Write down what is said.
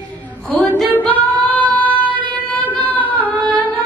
खुद पार लगाना।